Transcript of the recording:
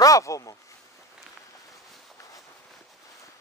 Bravo, mă!